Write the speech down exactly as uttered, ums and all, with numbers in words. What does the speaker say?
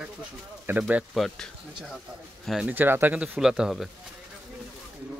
এটা back part. হ্যাঁ, নিচের হাতা কিন্তু ফুল হাতা হবে।